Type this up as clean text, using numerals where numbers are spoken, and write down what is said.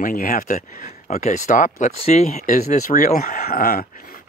You have to, okay, stop. Let's see, is this real?